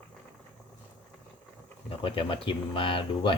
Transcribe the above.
เราก็จะมาชิมมาดูว่า